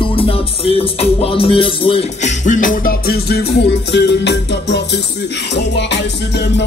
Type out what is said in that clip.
Do not seem to amaze we. We know that is the fulfillment of prophecy. Our eyes see them now.